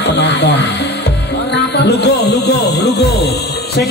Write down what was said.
Penonton. Lugo, lugo, lugo. Sing.